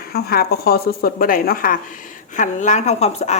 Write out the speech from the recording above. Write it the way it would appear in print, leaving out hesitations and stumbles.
เฮาหาปลาค่อสดๆ บ่ได้เนาะค่ะ หั่นล้างทำความสะอา